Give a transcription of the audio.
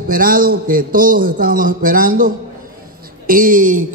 Esperado, que todos estábamos esperando y.